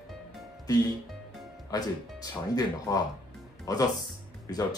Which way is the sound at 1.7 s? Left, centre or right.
Centre.